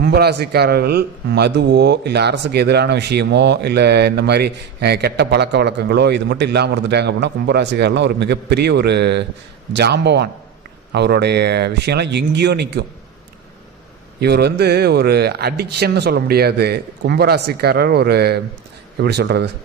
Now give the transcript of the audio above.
கும்பராசிக்காரர்கள் மதுவோ இல்லை அரசுக்கு எதிரான விஷயமோ இல்லை இந்த மாதிரி கெட்ட பழக்க வழக்கங்களோ இது மட்டும் இல்லாமல் இருந்துட்டாங்க அப்படின்னா கும்பராசிக்காரர்லாம் ஒரு மிகப்பெரிய ஒரு ஜாம்பவான். அவருடைய விஷயம்லாம் எங்கேயோ நிற்கும். இவர் வந்து ஒரு அடிக்ஷன்னு சொல்ல முடியாது. கும்பராசிக்காரர் ஒரு எப்படி சொல்கிறது,